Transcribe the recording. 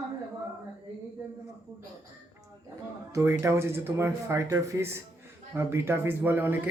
তো এটা হচ্ছে যে তোমার ফাইটার ফিশ বা বিটা ফিশ বলে অনেকে।